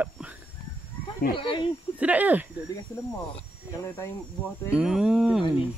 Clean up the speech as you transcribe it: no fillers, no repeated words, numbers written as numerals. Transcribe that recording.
Sedap ke? Dia rasa lemak. Kalau time buah tu elok, dia manis.